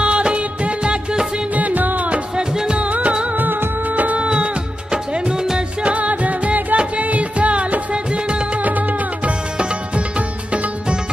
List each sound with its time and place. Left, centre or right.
0.0 s music of bollywood: right
1.5 s music: right
2.3 s music: right
2.8 s music: right
3.3 s music of bollywood: right
4.2 s music: right
5.9 s music: right
7.9 s music: right
8.6 s music: right
9.6 s music: right